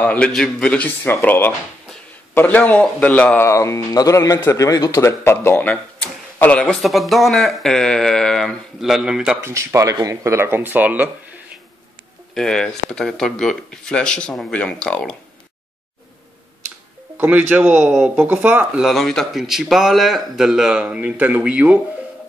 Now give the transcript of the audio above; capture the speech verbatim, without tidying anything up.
Leggi velocissima prova. Parliamo della, naturalmente prima di tutto del paddone. Allora, questo paddone è la novità principale comunque della console. Eh, aspetta che tolgo il flash, se no non vediamo un cavolo. Come dicevo poco fa, la novità principale del Nintendo Wii U.